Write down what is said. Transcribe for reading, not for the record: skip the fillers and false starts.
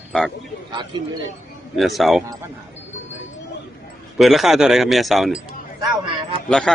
ปาก ขาดขึ้นเลย แม่สาว เปิดราคาเท่าไหร่ครับแม่สาวนี่ 25 ครับ ราคา